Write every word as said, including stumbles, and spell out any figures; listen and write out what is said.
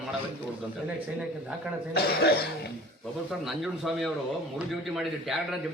ಮಾಡೋದಕ್ಕೆ ಉಳ್ಕೊಂತಾರೆ. ಒಬ್ಬರು ಸರ್ ನಂಜುಂಡ ಸ್ವಾಮಿ ಅವರು ಮೂರು ಡ್ಯೂಟಿ ಮಾಡಿದ್ರು ಟ್ಯಾಕ್ಟರ್.